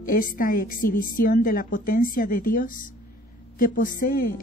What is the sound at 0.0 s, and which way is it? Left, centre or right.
A woman's voice, left.